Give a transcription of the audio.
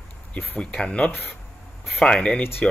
If we cannot find any theorem